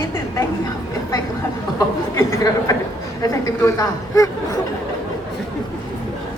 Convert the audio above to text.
ตื่นเต้นกับเอฟเฟกต์มาก เอฟเฟกต์เต็มตัวจ้า